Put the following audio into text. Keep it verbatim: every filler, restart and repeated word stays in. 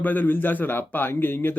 Will Jacks ಅಪ್ಪ ಹಂಗೆ ಹಿಂಗೆ.